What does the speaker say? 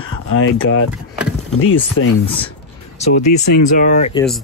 I got these things. So what these things are is